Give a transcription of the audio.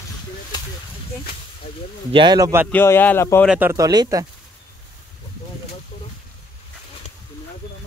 Ya se los batió ya la pobre tortolita.